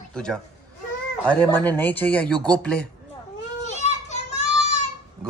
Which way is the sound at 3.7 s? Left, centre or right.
Left.